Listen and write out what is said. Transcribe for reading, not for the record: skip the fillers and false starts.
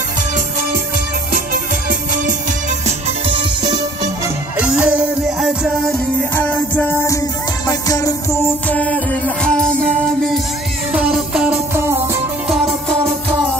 الليل اجاني اجاني فكرت طير الحمامي، طر طر طر طر طر.